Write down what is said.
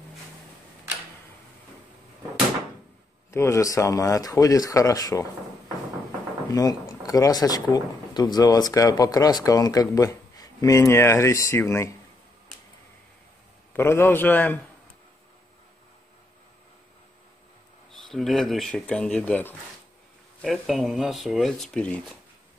То же самое, отходит хорошо. Но красочку, тут заводская покраска, он как бы менее агрессивный. Продолжаем. Следующий кандидат. Это у нас White Spirit.